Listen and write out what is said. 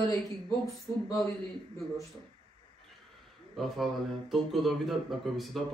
Кикбокс, фудбал или било што. Фала, Лена. Толку да видам, ако ви се допаѓа.